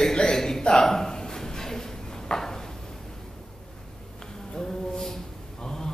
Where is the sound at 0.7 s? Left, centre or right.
Centre.